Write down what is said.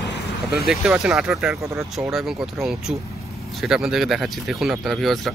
আপনারা দেখতে পাচ্ছেন 18 টায়ার কতটা চওড়া এবং কতটা উঁচু, সেটা আপনাদেরকে দেখাচ্ছি। দেখুন আপনারা ভিউয়ার্সরা।